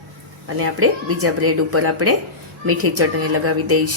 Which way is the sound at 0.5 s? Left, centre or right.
Right.